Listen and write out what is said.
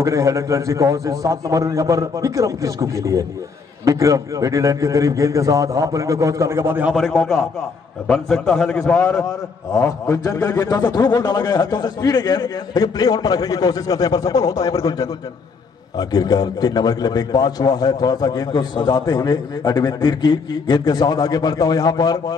Header की call से 7 number यहाँ पर विक्रम किस्कू के लिए। विक्रम मिडिल लाइन के करीब गेंद के साथ हाफ लाइन को क्रॉस करने के बाद यहाँ पर एक मौका बन सकता है, लेकिन इस बार गुंजन के गेंद थोड़ा सा थ्रू बॉल डाला गया है, थोड़ा सा स्पीड है गेंद, लेकिन प्ले ऑन पर रखने की कोशिश करते हैं पर सफल होता है पर गुंजन। आखिरकार 3 नंबर के लिए बैक पास हुआ है, थोड़ा सा गेंद को सजाते हुए एडविन तिर्की गेंद के साथ आगे बढ़ता हुआ यहाँ पर।